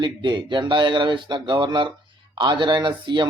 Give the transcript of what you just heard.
Day జెండా ఎగరవేసిన governor, హాజరైన CM.